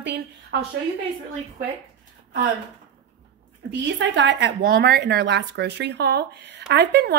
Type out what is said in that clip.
I'll show you guys really quick. These I got at Walmart in our last grocery haul. I've been